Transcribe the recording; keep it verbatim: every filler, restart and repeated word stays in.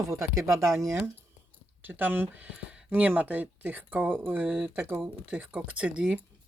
Znowu takie badanie, czy tam nie ma tej, tych, tego, tych kokcydii.